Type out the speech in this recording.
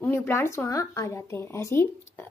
New plants वहाँ आ जाते हैं। ऐसी।